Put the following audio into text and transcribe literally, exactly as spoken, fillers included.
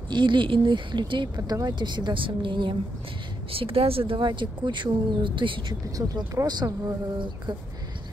Или иных людей поддавайте всегда сомнениям. Всегда задавайте кучу, тысячу пятьсот вопросов к.